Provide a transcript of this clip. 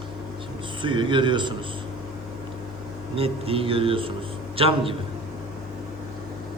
Şimdi suyu görüyorsunuz. Netliği görüyorsunuz. Cam gibi.